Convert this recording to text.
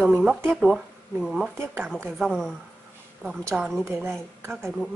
Mình móc tiếp đúng không? Mình móc tiếp cả một cái vòng tròn như thế này, các cái mũi.